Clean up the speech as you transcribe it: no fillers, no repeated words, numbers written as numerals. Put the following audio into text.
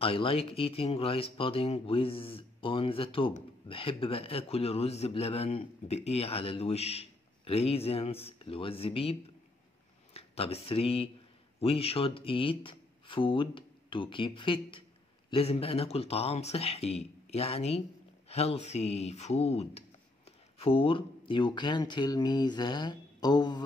I like eating rice pudding with on the top. بحب بقى اكل الرز بلبن بإيه على الوش؟ Raisins اللي هو الزبيب. طب 3، we should eat food to keep fit. لازم بقى ناكل طعام صحي، يعني healthy food. 4، you can tell me the of.